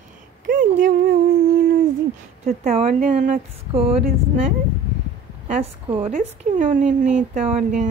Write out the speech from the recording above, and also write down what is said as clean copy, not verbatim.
Cadê o meu meninozinho? Tu tá olhando as cores, né? As cores que meu neném tá olhando.